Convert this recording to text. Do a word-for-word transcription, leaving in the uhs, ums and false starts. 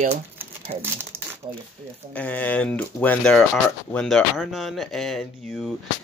Pardon me. And when there are when there are none, and you.